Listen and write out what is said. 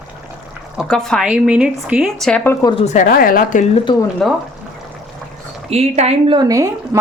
ఒక 5 మినిట్స్కి చేపల కూర చూసారా ఎలా తెల్లుతూ ఉందో. ఈ టైంలోనే.